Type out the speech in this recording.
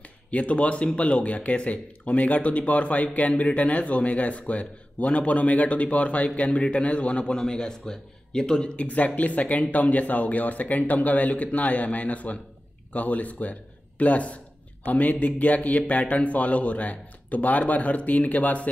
ये तो बहुत सिंपल हो गया। कैसे? Omega to the power 5 can be written as omega square, 1 upon omega to the power 5 can be written as 1 upon omega square. ये तो exactly second term जैसा हो गया, और सेकेंड टर्म का वैल्यू कितना आया है? -1 का whole square. Plus हमें दिख गया कि ये पैटर्न फॉलो हो रहा है, तो बार बार हर तीन के बाद।